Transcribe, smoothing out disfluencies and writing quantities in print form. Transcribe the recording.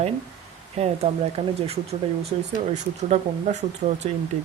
হ্যাঁ, তো আমরা এখানে যে সূত্রটা ইউজ হয়েছে ওই সূত্রটা কোনটা? সূত্র হচ্ছে।